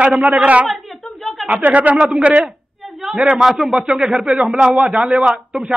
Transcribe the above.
शायद हमला नहीं करा। अपने घर पे हमला तुम करे, मेरे मासूम बच्चों के घर पे जो हमला हुआ जानलेवा, तुम।